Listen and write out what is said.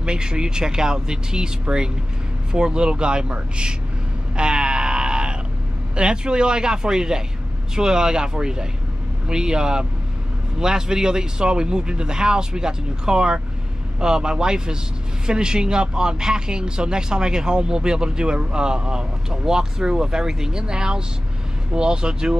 Make sure you check out the Teespring for Little Guy merch. That's really all I got for you today. That's really all I got for you today. We last video that you saw, we moved into the house. We got the new car. My wife is finishing up on packing, so next time I get home, we'll be able to do a walkthrough of everything in the house. We'll also do